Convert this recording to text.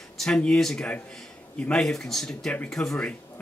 10 years ago, you may have considered debt recovery.